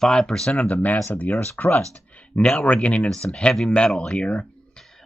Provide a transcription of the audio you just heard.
5% of the mass of the Earth's crust. Now we're getting into some heavy metal here.